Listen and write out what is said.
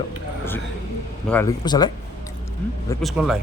Baka leg piece ale? Leg piece kon lai.